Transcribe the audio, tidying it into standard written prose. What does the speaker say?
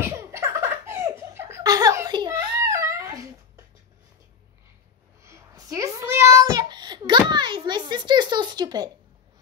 Alia. Seriously, Alia? Guys, my sister's so stupid.